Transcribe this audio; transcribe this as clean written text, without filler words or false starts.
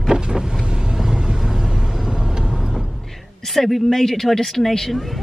So we've made it to our destination.